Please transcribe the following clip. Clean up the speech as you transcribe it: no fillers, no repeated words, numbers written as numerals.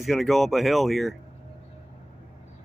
He's gonna go up a hill here.